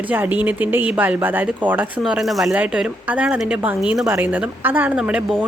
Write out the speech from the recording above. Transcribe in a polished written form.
അഡീനിയത്തിന്റെ ഈ ബൾബ്, അതായത് കോഡക്സ് എന്ന് പറയുന്ന വലുതായിട്ട് വരും. അതാണ് അതിന്റെ ഭംഗി എന്ന് പറയുന്നതും. അതാണ് നമ്മുടെ ബോൺ.